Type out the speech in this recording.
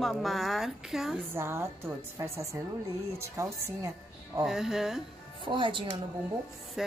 Uma marca. Exato, disfarçar celulite, calcinha, ó. Forradinho no bumbum.